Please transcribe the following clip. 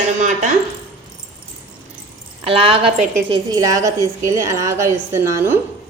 అనమాట. అలాగా పెట్టేసేసి ఇలాగా తీసుకెళ్ళి అలాగా ఇస్తున్నాను.